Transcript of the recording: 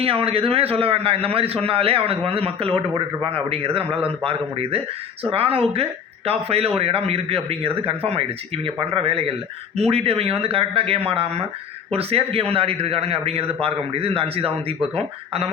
நீங்கள் அவனுக்கு எதுவுமே சொல்ல வேண்டாம், இந்த மாதிரி சொன்னாலே அவனுக்கு வந்து மக்கள் ஓட்டு போட்டுட்டு இருப்பாங்க அப்படிங்கிறது நம்மளால் வந்து பார்க்க முடியுது. ஸோ ராணவுக்கு டாப் 5ல ஒரு இடம் இருக்குது அப்படிங்கிறது கன்ஃபார்ம் ஆகிடுச்சு. இவங்க பண்ணுற வேலைகளில் மூடிட்டு இவங்க வந்து கரெக்டாக கேம் ஆடாமல் ஒரு சேஃப் கேம் வந்து ஆடிட்டு இருக்கானுங்க அப்படிங்கிறது பார்க்க முடியுது. இந்த அன்சிதாவும் தீபக்கும் அந்த.